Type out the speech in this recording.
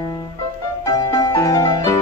(no speech)